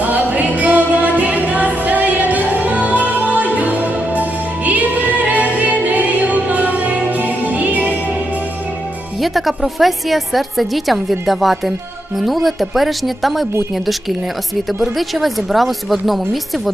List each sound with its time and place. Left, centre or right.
0.0 s music: right
9.2 s a woman's voice: centre
14.9 s a woman's voice: centre